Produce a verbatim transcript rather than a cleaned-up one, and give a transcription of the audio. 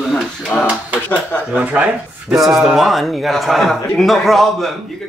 You wanna try it? This is the one. You gotta try it. No problem.